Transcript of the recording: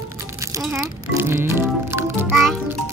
Đây hả? Ừ. Coi.